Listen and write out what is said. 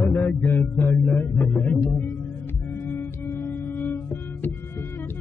జలజదళ నయన.